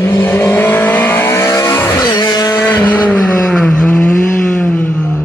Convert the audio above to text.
(no speech)